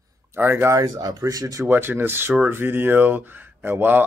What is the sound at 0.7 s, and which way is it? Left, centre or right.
Speech, right.